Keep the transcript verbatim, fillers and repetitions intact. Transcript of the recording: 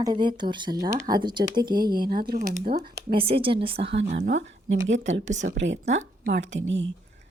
ಮಾಡೋದೇ ತೋರಿಸಲ್ಲ, ಅದ್ರ ಜೊತೆಗೆ ಏನಾದರೂ ಒಂದು ಮೆಸೇಜನ್ನು ಸಹ ನಾನು ನಿಮಗೆ ತಲುಪಿಸೋ ಪ್ರಯತ್ನ ಮಾಡ್ತೀನಿ.